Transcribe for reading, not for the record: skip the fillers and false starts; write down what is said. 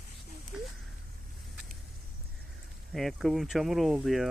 Ayakkabım çamur oldu ya.